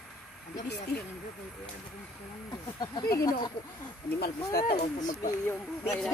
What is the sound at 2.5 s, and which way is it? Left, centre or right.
Speech, left.